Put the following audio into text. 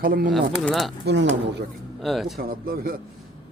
Bakalım bununla, Bununla bununla mı olacak? Evet. Bu kanatla.